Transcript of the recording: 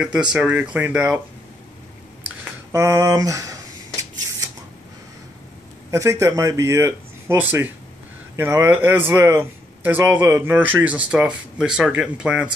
Get this area cleaned out. I think that might be it. We'll see. You know, as all the nurseries and stuff, they start getting plants.